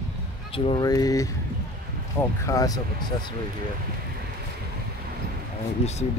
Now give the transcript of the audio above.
Jewelry, all kinds of accessory here. And you see.